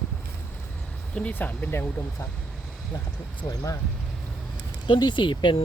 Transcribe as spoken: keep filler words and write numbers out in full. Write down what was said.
ต้นที่สามเป็นแดงอุดมทรัพย์นะครับ สวยมาก ต้นที่สี่เป็น